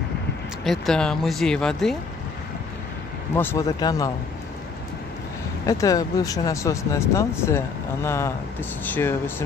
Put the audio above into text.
Это музей воды, Мосводоканал. Это бывшая насосная станция, она